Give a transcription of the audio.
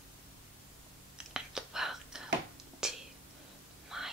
And welcome to my